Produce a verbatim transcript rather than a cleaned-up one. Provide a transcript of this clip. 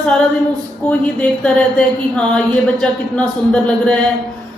सारा दिन उसको ही देखता रहता है कि हाँ ये बच्चा कितना सुंदर लग रहा है।